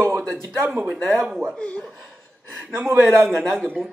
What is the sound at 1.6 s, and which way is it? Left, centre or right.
Speech, left.